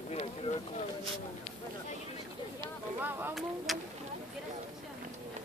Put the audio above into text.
Mamá, vamos.